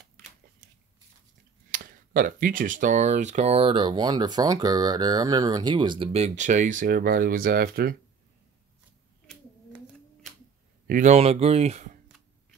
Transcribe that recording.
Got a Future Stars card of Wander Franco right there. I remember when he was the big chase everybody was after. You don't agree?